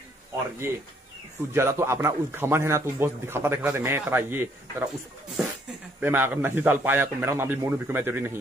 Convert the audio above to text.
और ये तू ज़्यादा तो अपना उस घमंड है ना, तू बस दिखाता दिखाता मैं तेरा ये तेरा उस पे मैं अगर नहीं डाल पाया तो मेरा नाम भी मोनू भिकू मैं नहीं।